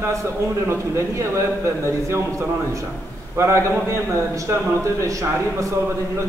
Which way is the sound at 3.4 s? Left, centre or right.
Right.